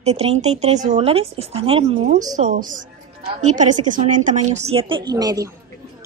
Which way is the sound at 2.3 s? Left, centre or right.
Right.